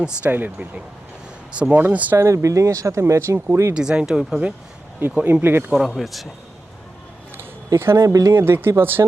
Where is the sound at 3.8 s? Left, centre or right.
Centre.